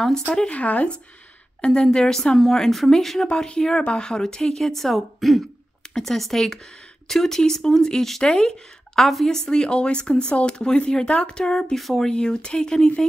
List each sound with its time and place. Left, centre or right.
0.5 s speech: left
1.6 s speech: left
3.3 s speech: left
11.7 s speech: centre
12.1 s speech: centre